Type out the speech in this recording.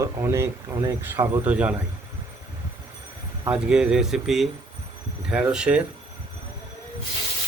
অনেক অনেক স্বাগত জানাই। আজকের রেসিপি ঢ্যাঁড়সের।